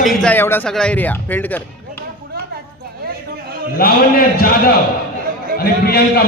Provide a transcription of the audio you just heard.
एवढा सगळा area field कर. लावण्य जाधव आणि प्रियंका.